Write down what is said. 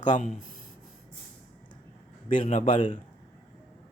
Cam Bernabal.